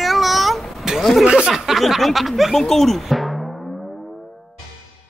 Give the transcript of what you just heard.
Bon, bon kowru.